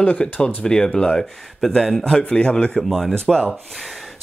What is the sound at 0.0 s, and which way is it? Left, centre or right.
Speech, left.